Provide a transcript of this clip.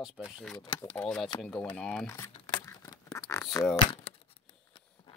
Especially with all that's been going on. So.